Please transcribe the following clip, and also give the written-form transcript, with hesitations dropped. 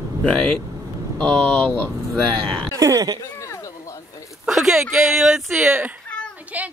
Right? All of that. Okay, Katie, let's see it. I can't.